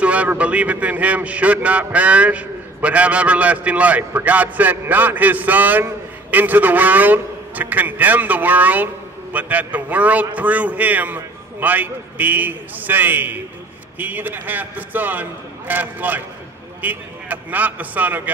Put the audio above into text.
Whosoever believeth in him should not perish, but have everlasting life. For God sent not his Son into the world to condemn the world, but that the world through him might be saved. He that hath the Son hath life. He that hath not the Son of God.